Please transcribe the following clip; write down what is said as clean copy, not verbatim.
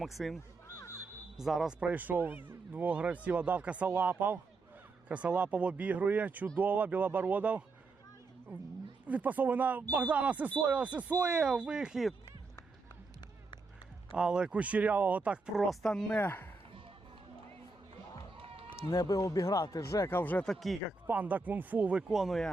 Максим. Зараз пройшов двох гравців, а дав Косолапов. Косолапов обігрує. Чудово, Білобородов. Відпасовує на Богдана Сисоєва. Сисоєв, вихід. Але Кучерявого так просто не би обіграти. Жека вже такий, як панда кунг-фу, виконує.